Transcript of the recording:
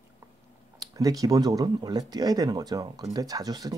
근데 기본적으로는 원래 띄어야 되는 거죠. 근데 자주 쓰니까.